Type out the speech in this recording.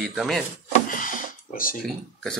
También. Pues sí. ¿Sí? Que se